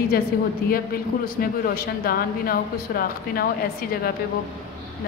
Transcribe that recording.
जैसे होती है, बिल्कुल उसमें कोई रोशनदान भी ना हो, कोई सुराख भी ना हो, ऐसी जगह पे वो।